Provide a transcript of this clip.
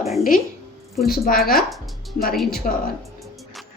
పులుసు బాగా మరిగించుకోవాలి.